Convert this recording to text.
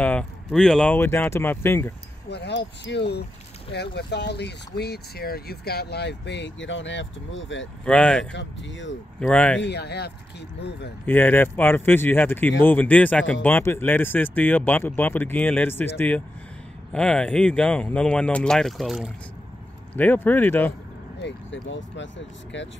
reel all the way down to my finger. What helps you with all these weeds here, you've got live bait. You don't have to move it. Right. It'll come to you. Right. Me, I have to keep moving. Yeah, that artificial, you have to keep moving. This, I can bump it, let it sit still, bump it, bump it again, let it sit still. All right, he's gone. Another one of them lighter color ones. They are pretty, though. Hey, they both methods catch.